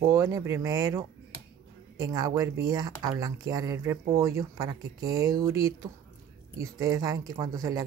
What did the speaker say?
Pone primero en agua hervida a blanquear el repollo para que quede durito. Y ustedes saben que cuando se le